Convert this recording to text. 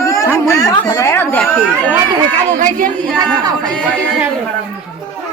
দেখে।